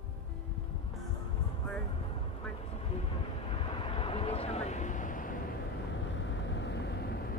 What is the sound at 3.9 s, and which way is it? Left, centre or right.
Vehicle, left.